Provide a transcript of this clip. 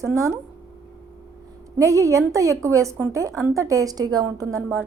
నెయ్యి ఎంత ఎక్కువ వేసుకుంటే అంత టేస్టీగా ఉంటుందన్నమాట.